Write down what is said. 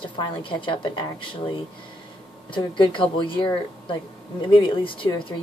To finally catch up and actually, it took a good couple years, like maybe at least 2 or 3